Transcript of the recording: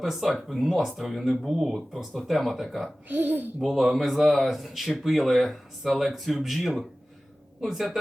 Писати настрою не було, от просто тема така була. Ми зачепили селекцію бджіл. Ну, ця